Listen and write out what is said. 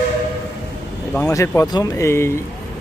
বাংলাদেশের প্রথম এই।